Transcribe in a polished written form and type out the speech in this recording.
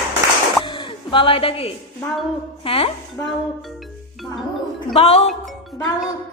বলো, এটা কি? বাউক। হ্যাঁ? বাউক। বাউক। বাউক।